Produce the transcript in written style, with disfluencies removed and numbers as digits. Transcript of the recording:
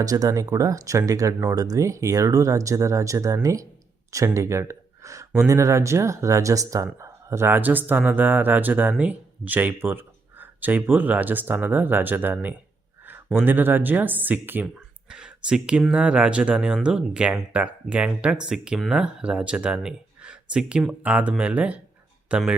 ರಾಜಧಾನಿ ಕೂಡ ಚಂಡೀಗಢ ನೋಡಿದ್ವಿ. ಎರಡೂ ರಾಜ್ಯದ ರಾಜಧಾನಿ ಚಂಡೀಗಢ. ಮುಂದಿನ ರಾಜ್ಯ ರಾಜಸ್ಥಾನ್. ರಾಜಸ್ಥಾನದ ರಾಜಧಾನಿ ಜೈಪುರ್. ಜೈಪುರ್ ರಾಜಸ್ಥಾನದ ರಾಜಧಾನಿ. ಮುಂದಿನ ರಾಜ್ಯ ಸಿಕ್ಕಿಂ. ಸಿಕ್ಕಿಂನ ರಾಜಧಾನಿ ಒಂದು ಗ್ಯಾಂಗ್ಟಾಕ್. ಗ್ಯಾಂಗ್ಟಾಕ್ ಸಿಕ್ಕಿಂನ ರಾಜಧಾನಿ. ಸಿಕ್ಕಿಂ ಆದಮೇಲೆ ತಮಿಳ್.